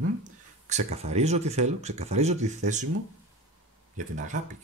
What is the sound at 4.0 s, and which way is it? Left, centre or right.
Speech, right.